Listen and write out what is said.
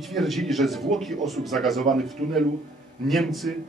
Twierdzili, że zwłoki osób zagazowanych w tunelu Niemcy